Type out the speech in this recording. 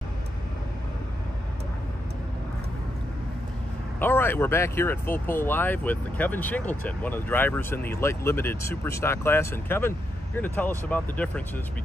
All right, we're back here at Full Pull Live with Kevin Shingleton, one of the drivers in the light limited super stock class. And Kevin, you're going to tell us about the differences